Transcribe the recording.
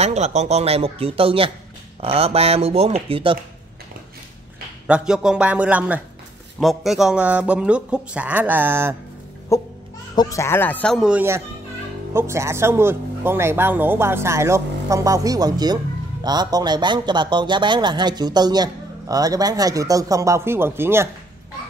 Bán cho bà con con này 1,4 triệu nha. Ở 34 1,4 triệu. Rồi cho con 35 này. Một cái con bơm nước hút xả là hút xả là 60 nha. Hút xả 60. Con này bao nổ bao xài luôn, không bao phí vận chuyển. Đó, con này bán cho bà con giá bán là 2,4 triệu nha. Giá bán 2,4 triệu không bao phí vận chuyển nha.